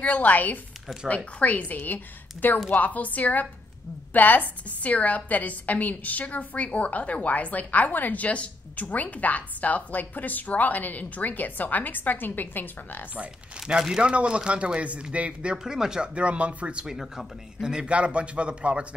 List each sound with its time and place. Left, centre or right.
0.0 s a woman's voice: left
13.6 s a man's voice: centre
15.5 s speech: centre
16.2 s a man's voice: right
16.8 s speech: centre
17.6 s a man's voice: centre